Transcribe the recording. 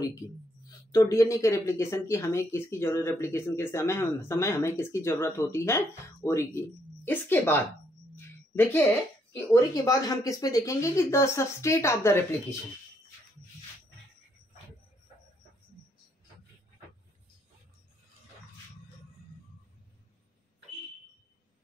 की। तो डीएनए के रेप्लिकेशन की हमें किसकी जरूरत, रेप्लिकेशन के समय हमें किसकी जरूरत होती है, ओरी की। इसके बाद देखिए कि ओरी के बाद हम किस पे देखेंगे कि the substrate of the replication.